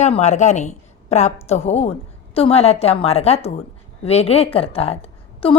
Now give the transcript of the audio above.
मार्गाने प्राप्त होऊन तुम्हाला त्या मार्गातून वेगळे करतात.